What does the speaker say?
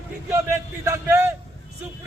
তৃতীয় ব্যক্তি থাকবে। সুপ্রিম।